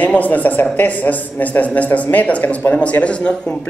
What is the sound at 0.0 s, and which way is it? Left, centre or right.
Speech, left.